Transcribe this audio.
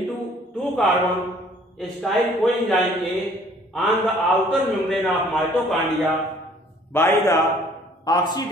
Into 2 carbon acetyl coenzyme A on the outer membrane of mitochondria by the oxidation.